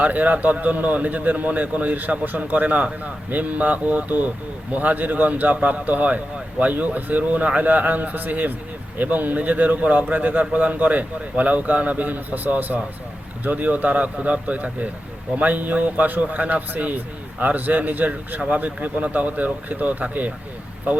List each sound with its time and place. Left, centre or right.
0.0 s a man's voice: right